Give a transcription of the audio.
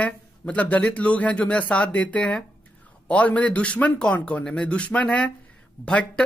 मतलब दलित लोग हैं जो मेरा साथ देते हैं। और मेरे दुश्मन कौन कौन है? मेरे दुश्मन है भट्ट।